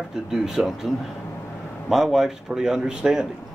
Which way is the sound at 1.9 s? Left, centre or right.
Centre.